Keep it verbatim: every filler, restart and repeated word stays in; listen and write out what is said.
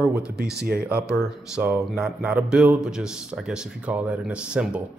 With the B C A upper. So not, not a build, but just, I guess if you call that an assemble.